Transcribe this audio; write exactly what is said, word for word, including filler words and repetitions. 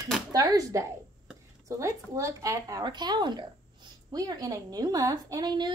Thursday. So let's look at our calendar. We are in a new month and a new